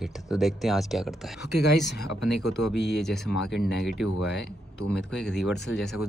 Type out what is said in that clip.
तो देखते हैं आज क्या करता है। ओके गाइस, अपने को तो अभी ये जैसे मार्केट नेगेटिव हुआ है तो मेरे को एक रिवर्सल जैसा कुछ।